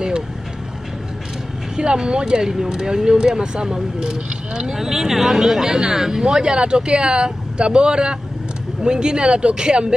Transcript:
Leo kila mmoja aliniombea masaa 2.5. Amina. Mmoja anatokea Tabora, mwingine anatokea Mbeya.